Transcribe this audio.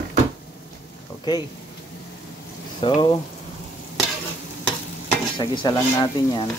Okay. So, gisa-gisa lang natin yan.